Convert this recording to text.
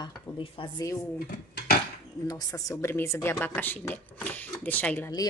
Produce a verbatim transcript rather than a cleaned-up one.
Poder fazer o nossa sobremesa de abacaxi, né? Deixar ele ali.